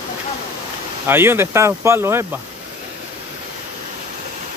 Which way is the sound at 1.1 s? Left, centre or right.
Centre.